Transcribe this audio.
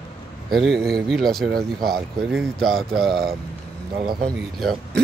Villa Serradifalco, ereditata dalla famiglia.